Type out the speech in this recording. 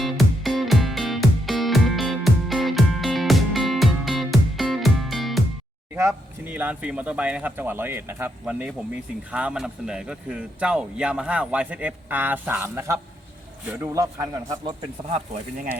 ครับที่นี่ร้านฟิล์มมอเตอร์ไบค์นะครับจังหวัดร้อยเอ็ดนะครับวันนี้ผมมีสินค้ามานำเสนอก็คือเจ้า Yamaha YZF R3 นะครับ เดี๋ยวดูรอบคันก่อนครับ รถเป็นสภาพสวยเป็นยังไง